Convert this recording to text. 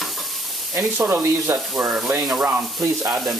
Any sort of leaves that were laying around, please add them.